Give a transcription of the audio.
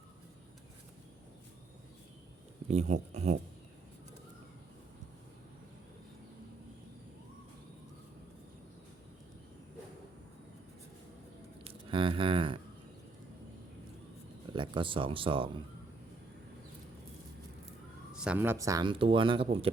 มี 66 55 และก็ 22สำหรับ 3 ตัวนะครับผมจะ